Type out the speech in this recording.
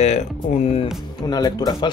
Una lectura falsa.